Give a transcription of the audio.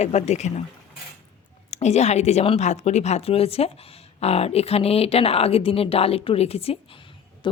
একবার দেখে নাও। এই যে হাঁড়িতে যেমন ভাত করি, ভাত রয়েছে। আর এখানে এটা না আগের দিনের ডাল একটু রেখেছি। তো।